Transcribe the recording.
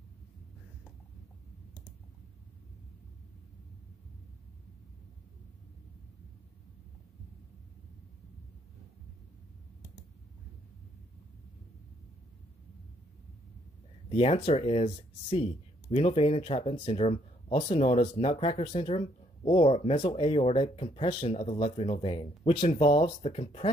The answer is C, renal vein entrapment syndrome, also known as nutcracker syndrome or mesoaortic compression of the left renal vein, which involves the compression